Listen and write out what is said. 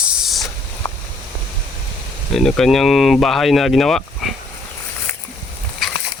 Yan ang kanyang bahay na ginawa.